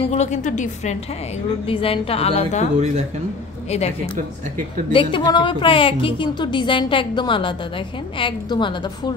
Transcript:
গুলো কিন্তু ডিফারেন্ট। হ্যাঁ, এগুলোর ডিজাইনটা আলাদা। দড়ি দেখেন, এই দেখেন, এক একটা দেখতে মনে হবে প্রায় একই, কিন্তু ডিজাইনটা একদম আলাদা। দেখেন একদম আলাদা, ফুল।